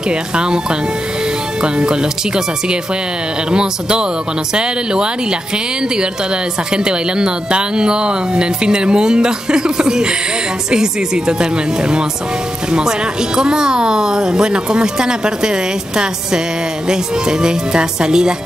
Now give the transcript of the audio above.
Que viajábamos con los chicos, así que fue hermoso todo, conocer el lugar y la gente y ver toda esa gente bailando tango en el fin del mundo. Sí, sí, totalmente hermoso, hermoso. Bueno, ¿y cómo están aparte de estas salidas?